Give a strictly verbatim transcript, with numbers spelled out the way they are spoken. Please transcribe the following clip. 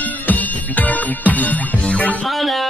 Harder.